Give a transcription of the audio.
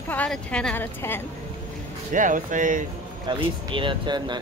Probably 10 out of 10. Yeah, I would say at least 8 out of 10, 9.